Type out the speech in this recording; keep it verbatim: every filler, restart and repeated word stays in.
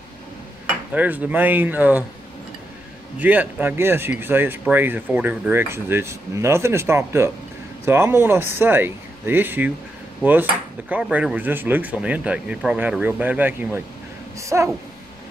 There's the main uh, jet, I guess you could say. It sprays in four different directions. It's nothing is stopped up. So I'm gonna say the issue was the carburetor was just loose on the intake. It probably had a real bad vacuum leak. So